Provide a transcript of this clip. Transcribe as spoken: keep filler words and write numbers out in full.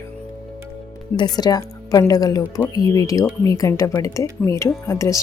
దసరా పండగలోపు ఈ వీడియో మీ కంట పడితే మీరు అదృష్ట.